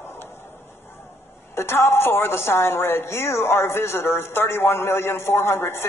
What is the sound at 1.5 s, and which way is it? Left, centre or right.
A woman's voice, left.